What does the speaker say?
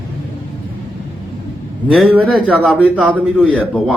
ငယ်ရွယ်တဲ့ကြာသပတေးသားသမီးတို့ရဲ့ဘဝ